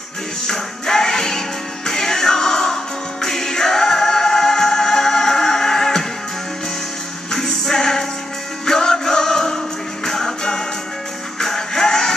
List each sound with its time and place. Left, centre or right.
0.5 s music: centre
7.3 s music: centre